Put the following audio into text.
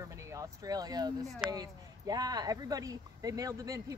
Germany, Australia, the States. Yeah, everybody, they mailed them in. People.